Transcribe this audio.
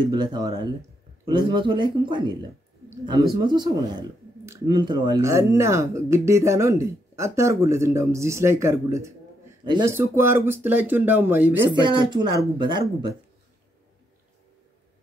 ብለህ ታወራለህ? 200 like እንኳን የለም፣ 500 ሰው ነው ያለው። ምን ትለዋለህ? እና ግዴታ ነው እንዴ? አታርጉለት፣ እንዳውም dislike አርጉለት። እነሱ እኮ አርጉ ስትላቸው እንዳውም ደስ ይብስባቸዋል። ያላችሁን አርጉበት፣ አርጉበት።